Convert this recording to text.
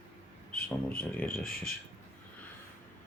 Sanuzel yerləşir.